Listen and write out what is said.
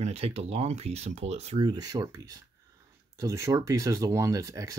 Going to take the long piece and pull it through the short piece. So the short piece is the one that's